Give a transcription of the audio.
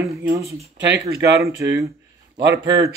You know, some tankers got them too. A lot of